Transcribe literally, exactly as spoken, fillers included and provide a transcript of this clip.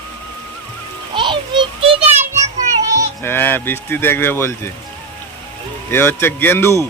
হ্যাঁ, বৃষ্টি দেখবে বলছে। এ হচ্ছে গেন্দু।